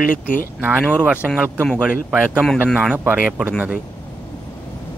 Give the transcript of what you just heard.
പള്ളിക്ക് 400 വർഷങ്ങൾക്ക് മുകളിൽ പഴക്കമുണ്ടെന്നാണ് പറയപ്പെടുന്നത്.